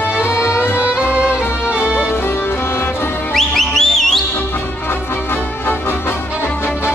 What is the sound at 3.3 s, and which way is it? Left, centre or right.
Music, centre.